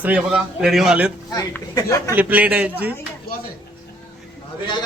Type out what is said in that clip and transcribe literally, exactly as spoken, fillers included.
हे बघा, प्लेट घेऊन आलेत. प्लेट आहे यांची.